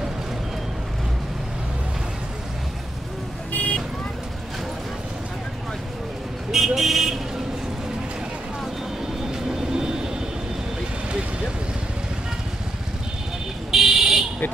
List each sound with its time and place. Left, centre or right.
3.5 s vehicle: left
6.5 s vehicle: centre
9.2 s vehicle: centre
13.7 s buzzer: centre